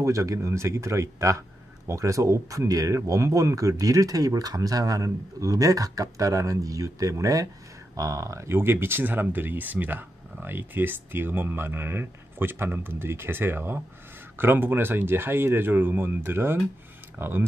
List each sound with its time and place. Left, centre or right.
0.0 s a man's voice: right